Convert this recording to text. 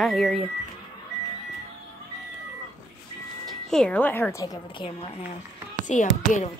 I hear you. Here, let her take over the camera right now. See how good of a